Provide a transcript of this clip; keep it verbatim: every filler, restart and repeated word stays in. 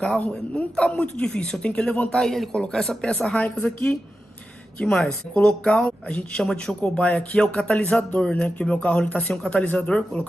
Carro não tá muito difícil, eu tenho que levantar ele, colocar essa peça Raicas aqui. Que mais? Colocar, a gente chama de chocobai aqui, é o catalisador, né? Porque o meu carro ele tá sem um catalisador, colocar.